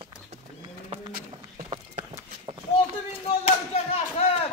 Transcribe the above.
6000 dollar uka narxi.